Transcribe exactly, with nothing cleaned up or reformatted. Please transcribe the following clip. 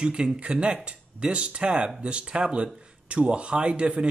You can connect this tab, this tablet, to a high definition